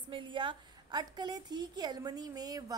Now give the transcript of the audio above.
में लिया। अटकलें थी कि एलुमनी में।